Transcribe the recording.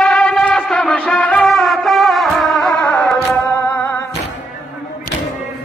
نستم ژړا.